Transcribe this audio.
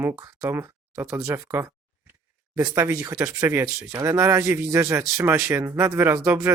Mógł to drzewko wystawić i chociaż przewietrzyć. Ale na razie widzę, że trzyma się nad wyraz dobrze.